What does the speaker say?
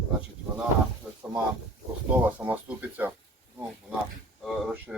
Значить, вона сама основа, сама ступиця, ну, вона розширяється.